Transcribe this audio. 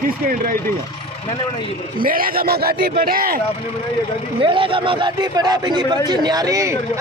किसके hand writing है? मैंने बनाई है। मेले का मां गाड़ी पड़े, आपने बनाई है गाड़ी? मेले का मां गाड़ी पड़े, बिंगी पर्ची न्यारी।